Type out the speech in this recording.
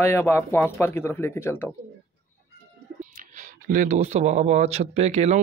अब आपको आँख पर की तरफ लेके चलता हूँ। ले दोस्तों बाबा छत पे अकेला हूँ।